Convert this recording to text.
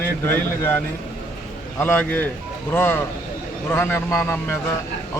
డ్రైన్లు కానీ, అలాగే గృహ నిర్మాణం మీద.